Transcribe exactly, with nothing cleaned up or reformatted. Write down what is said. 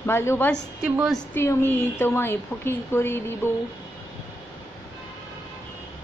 ভালোবাসতে বাসতে আমি তোমায় ফকির করে দিব।